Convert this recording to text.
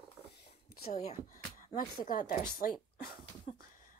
So yeah, I'm actually glad they're asleep.